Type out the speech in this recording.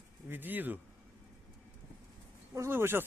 Від'їду. Можливо, зараз.